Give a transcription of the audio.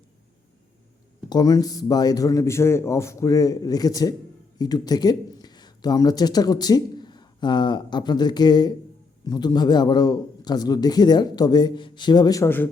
Comments বা এ ধরনের বিষয়ে অফ করে রেখেছে ইউটিউব থেকে। তো আমরা চেষ্টা করছি আপনাদেরকে নতুনভাবে আবারও কাজগুলো দেখিয়ে দেওয়ার, তবে সেভাবে সরাসরি।